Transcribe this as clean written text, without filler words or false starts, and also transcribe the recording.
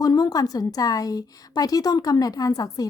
คุณมุ่งความสนใจไปที่ต้นกำเนิดอันศักดิ์สิทธิ์